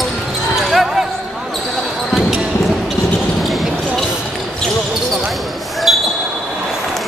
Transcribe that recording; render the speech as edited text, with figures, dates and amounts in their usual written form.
Ze hebben een oranje.